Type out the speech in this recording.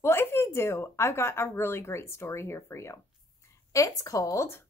Well, if you do, I've got a really great story here for you. It's called